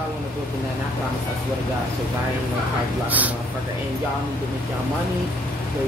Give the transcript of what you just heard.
I want to book and that, and I promise, I swear to God, because I ain't no type blocking motherfucker. And y'all need to make y'all money.